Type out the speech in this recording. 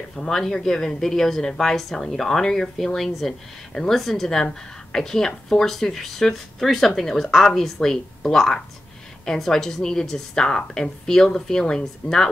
If I'm on here giving videos and advice telling you to honor your feelings and listen to them, I can't force through something that was obviously blocked. And so I just needed to stop and feel the feelings, not